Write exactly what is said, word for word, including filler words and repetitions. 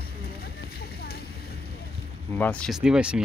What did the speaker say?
У вас счастливая семья.